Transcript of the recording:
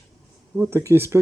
Ось такий спектр.